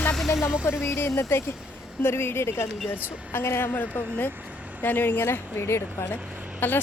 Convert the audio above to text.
എന്നാൽ പിന്നെ നമുക്കൊരു വീഡിയോ ഇന്നൊരു വീഡിയോ എടുക്കാമെന്ന് വിചാരിച്ചു. അങ്ങനെ നമ്മളിപ്പോൾ ഇന്ന് ഞാനിങ്ങനെ വീഡിയോ എടുക്കുകയാണ്. നല്ല.